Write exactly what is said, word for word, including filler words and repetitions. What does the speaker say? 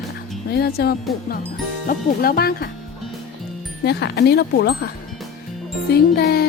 วันนี้เราจะมาปลูกหน่อค่ะเราปลูกแล้วบ้างค่ะ เนี่ยค่ะ อันนี้เราปลูกแล้วค่ะ สิงแด